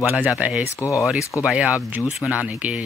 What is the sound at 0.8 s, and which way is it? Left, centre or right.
Speech, left.